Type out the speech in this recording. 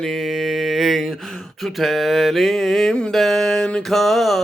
Tut elimden.